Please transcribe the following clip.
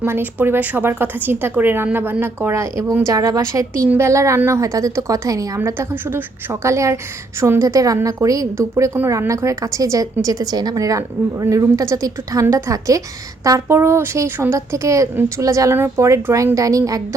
মানে পরিবার সবার কথা চিন্তা করে রান্না বান্না করা, এবং যারা বাসায় তিন বেলা রান্না হয় তাদের তো কথাই নেই। আমরা তো এখন শুধু সকালে আর সন্ধ্যেতে রান্না করি, দুপুরে কোনো রান্নাঘরের কাছে যেতে চাই না, মানে রুমটা যাতে একটু ঠান্ডা থাকে। তারপরও সেই সন্ধ্যার থেকে চুলা জ্বালানোর পরে ড্রয়িং ডাইনিং একদম।